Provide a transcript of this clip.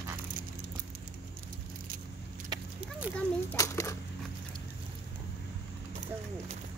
What kind of gum is that? So.